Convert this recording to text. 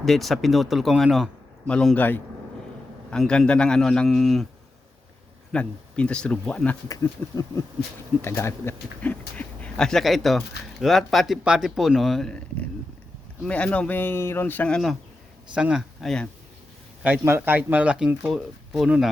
Update sa pinutol kong ano, malunggay. Ang ganda ng ano ng nagpintas rubuan na. Tagalog. At saka ito, lahat pati-pati puno, may ano, mayroon siyang ano, sanga. Ayan. Kahit malaking puno na.